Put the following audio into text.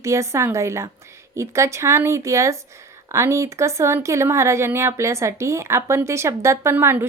इतिहास सांगायला. इतका छान इतिहास आणि इतकं सहन केलं महाराजांनी आपल्यासाठी, आपण ते शब्दात पण मांडू.